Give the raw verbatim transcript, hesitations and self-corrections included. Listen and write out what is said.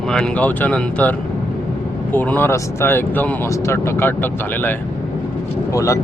माणगावच्या नंतर पूर्ण रस्ता एकदम मस्त टकाटक झालेला आहे. ओला.